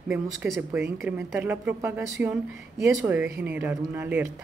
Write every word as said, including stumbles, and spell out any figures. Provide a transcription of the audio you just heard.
Vemos que se puede incrementar la propagación y eso debe generar una alerta.